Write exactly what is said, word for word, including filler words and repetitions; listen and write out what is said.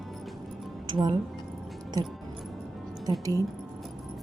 twelve, thirteen.